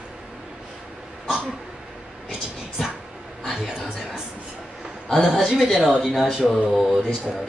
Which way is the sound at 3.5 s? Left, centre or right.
Centre.